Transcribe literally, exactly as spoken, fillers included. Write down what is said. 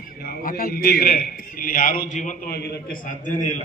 ಯಾವುದೇ ಇಲ್ದಿದ್ರೆ ಇಲ್ಲಿ ಯಾರೂ ಜೀವಂತವಾಗಿರೋಕ್ಕೆ ಸಾಧ್ಯನೇ ಇಲ್ಲ.